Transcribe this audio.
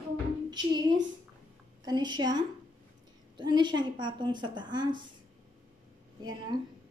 Cheese. Kani siya. Ito na siyang ipatong sa taas. Yan o.